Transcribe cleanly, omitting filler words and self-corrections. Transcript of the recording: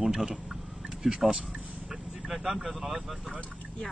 Hatte. Viel Spaß. Hätten Sie vielleicht da einen Personalausweis dabei? Ja.